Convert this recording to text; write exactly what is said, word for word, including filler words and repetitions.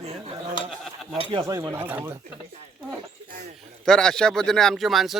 माफी असावी म्हणा. तर अशा पद्धतीने आमची माणसं.